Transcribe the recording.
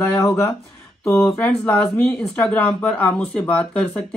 आया होगा। तो फ्रेंड्स लाजमी इंस्टाग्राम पर आप मुझसे बात कर सकते।